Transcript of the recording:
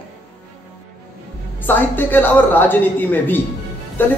साहित्य के अलावा राजनीति में भी दलित।